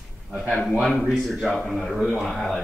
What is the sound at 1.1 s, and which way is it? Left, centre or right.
A man's voice, centre.